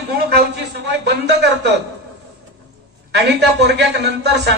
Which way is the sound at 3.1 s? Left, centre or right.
Right.